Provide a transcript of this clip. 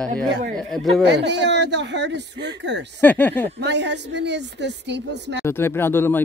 Everywhere. Everywhere. And they are the hardest workers. My husband is the Staples man. So ito na pinakadulomite.